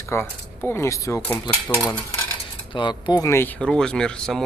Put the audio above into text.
Повністю укомплектований. Так, повний розмір самої.